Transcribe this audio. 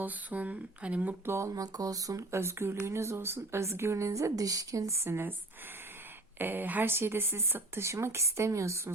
Olsun, hani mutlu olmak olsun, özgürlüğünüz olsun, özgürlüğünüze düşkünsünüz. Her şeyi de siz taşımak istemiyorsunuz.